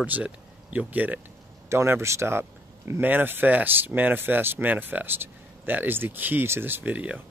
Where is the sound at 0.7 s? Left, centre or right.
Right.